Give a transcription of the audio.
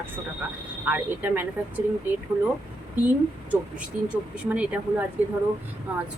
800 টাকা। আর এটা manufacturing date হলো 3/24, 3/24 মানে এটা হলো আজকে ধরো।